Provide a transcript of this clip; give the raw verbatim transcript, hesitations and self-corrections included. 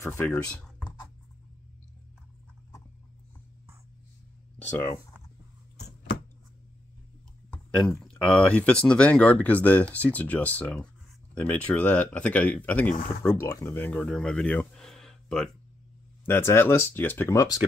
For figures. So, and uh, he fits in the Vanguard because the seats adjust, so they made sure of that. I think I, I think I even put Roadblock in the Vanguard during my video. But that's Atlas. You guys pick him up, skip.